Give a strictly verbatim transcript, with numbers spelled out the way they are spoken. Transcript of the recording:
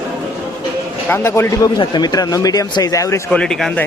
कांदा क्वालिटी बघू शकता मित्रांनो, medium size average quality कांदा आहे.